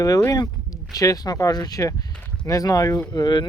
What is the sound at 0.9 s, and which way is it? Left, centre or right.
Speech, left.